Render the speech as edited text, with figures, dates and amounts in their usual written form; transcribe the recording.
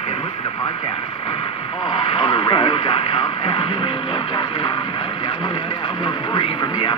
And listen to podcasts. All on the radio.com app. Download it now for free from the App.